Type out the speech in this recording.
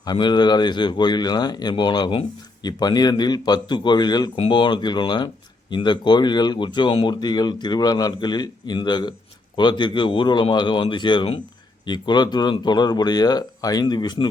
அமிர்தகடேஸ்வரர் கோயில் என்பவனாகும். இப்பன்னிரண்டில் 10 கோவில்கள் கும்பகோணத்தில் உள்ளன. இந்த கோவில்கள் உற்சவமூர்த்திகள் திருவிழா நாட்களில் இந்த குளத்திற்கு ஊர்வலமாக வந்து சேரும். இக்குளத்துடன் தொடர்புடைய 5 விஷ்ணு.